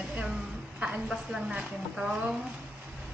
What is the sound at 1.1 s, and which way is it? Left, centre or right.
A woman's voice, centre.